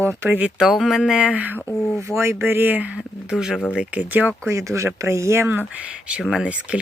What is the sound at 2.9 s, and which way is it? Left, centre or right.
Speech, centre.